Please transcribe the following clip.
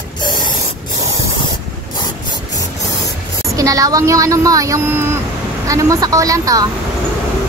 Kinalawang yung ano mo sa coolant, oh.